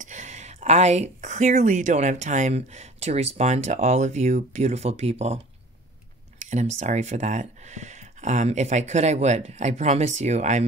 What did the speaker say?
I clearly don't have time to respond to all of you beautiful people, and I'm sorry for that. If I could, I would. I promise you,